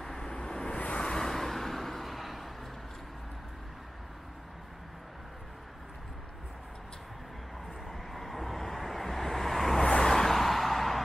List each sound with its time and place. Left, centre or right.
0.0 s vehicle: centre
0.7 s vehicle: left
1.0 s vehicle: centre
7.8 s vehicle: centre
9.8 s vehicle: left
10.1 s a sound: centre